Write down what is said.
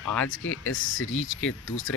आज के इस सीरीज के दूसरे।